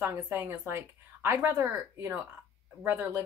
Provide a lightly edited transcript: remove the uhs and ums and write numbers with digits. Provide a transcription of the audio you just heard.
Song is saying is like, I'd rather, you know, rather live.